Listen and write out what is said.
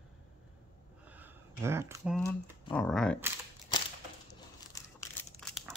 That one. All right.